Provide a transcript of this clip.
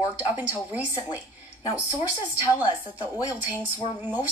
Worked up until recently. Now, sources tell us that the oil tanks were most